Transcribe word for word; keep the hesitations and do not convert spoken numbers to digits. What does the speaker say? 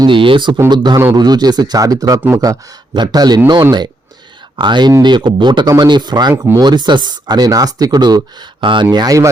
యేసు పునరుద్ధానం రుజువు చేసే చారిత్రాత్మక ఘట్టాలు ఎన్నో ఉన్నాయి. ఆయన్ని ఒక బూటకమని ఫ్రాంక్ మోరిసస్ అనే నాస్తికుడు, ఆ, న్యాయవాది.